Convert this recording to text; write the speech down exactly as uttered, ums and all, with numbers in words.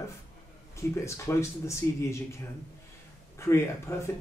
Keep it as close to the C D as you can. Create a perfect